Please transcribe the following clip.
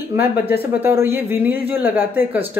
मैं जैसे बता रहा हूँ, ये विनील जो लगाते हैं कस्टमर।